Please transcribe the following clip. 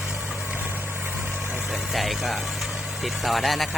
ใครสนใจก็ ติดต่อได้นะครับ